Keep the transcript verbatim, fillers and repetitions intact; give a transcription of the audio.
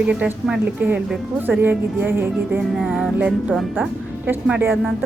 Test ಮಾಡಲಿಕ್ಕೆ ಹೇಳಬೇಕು, ಸರಿಯಾಗಿದೆಯಾ, ಹೇಗಿದೆ ಲೆಂತ್ ಅಂತ. ಟೆಸ್ಟ್ ಮಾಡಿ ಆದ ನಂತರ.